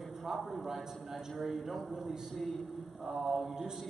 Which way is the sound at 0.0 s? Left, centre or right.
Centre.